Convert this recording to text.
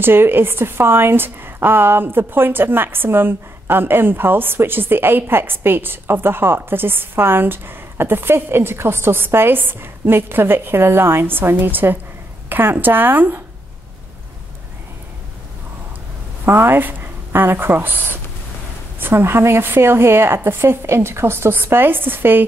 Do is to find the point of maximum impulse, which is the apex beat of the heart that is found at the fifth intercostal space, midclavicular line. So I need to count down 5 and across. So I'm having a feel here at the fifth intercostal space to see